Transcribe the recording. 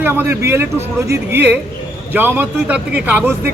আমাদের BLA 2 Surajit গিয়ে যাওয়া মাত্রই তার থেকে কাগজ।